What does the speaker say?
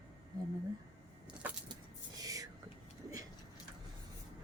വരുന്നത്.